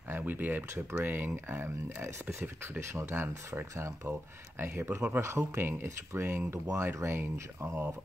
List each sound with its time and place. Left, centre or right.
0.1 s speech: right